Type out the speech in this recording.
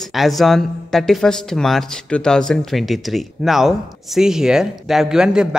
as on 31st March 2023. Now see here, they have given the